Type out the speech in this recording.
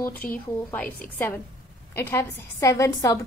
3, 4, 5, 6, 7. It has 7 sub.